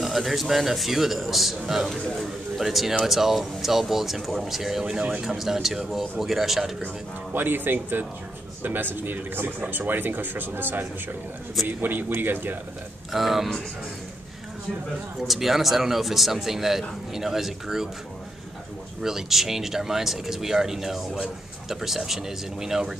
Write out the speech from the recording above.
There's been a few of those, but it's, you know, it's all bulletin board material. We know when it comes down to it, we'll get our shot to prove it. Why do you think that the message needed to come across, or why do you think Coach Trissel decided to show you that? What do you guys get out of that? To be honest, I don't know if it's something that, you know, as a group really changed our mindset, because we already know what the perception is, and we know.